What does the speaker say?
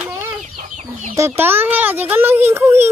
Từ từ hay là chỉ có nó hiên không hiên.